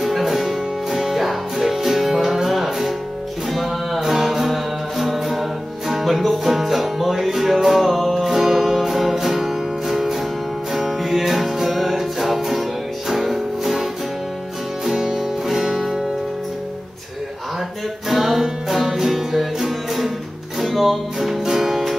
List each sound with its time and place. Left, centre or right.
0.0 s music: centre
14.9 s music: centre
18.0 s music: centre